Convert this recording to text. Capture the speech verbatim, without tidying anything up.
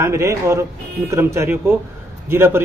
कायम रहे और इन कर्मचारियों को जिला परिषद।